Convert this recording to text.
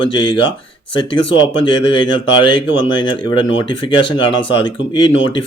ചെയ്യുക. Settings open ചെയ്ത് കഴിഞ്ഞാൽ താഴേക്ക് വന്നു കഴിഞ്ഞാൽ ഇവിടെ നോട്ടിഫിക്കേഷൻ കാണാൻ സാധിക്കും. ഈ